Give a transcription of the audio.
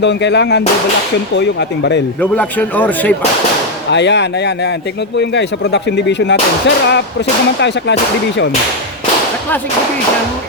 Doon, kailangan double action po yung ating baril. Double action or safe action. Ayan. Take note po yung guys sa production division natin. Sir, proceed naman tayo sa classic division. Sa classic division,